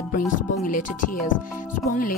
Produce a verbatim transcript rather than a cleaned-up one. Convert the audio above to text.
Brings Sibongile to tears. Sibongile.